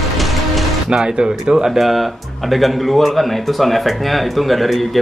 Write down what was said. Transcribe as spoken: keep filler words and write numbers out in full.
Nah itu itu ada adegan gloo wall kan. Nah itu sound effectnya itu nggak dari game.